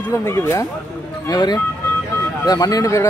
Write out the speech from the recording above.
தான் நிற்குது. இங்கே பாருங்க, இதான் மண்ணு பேரோட.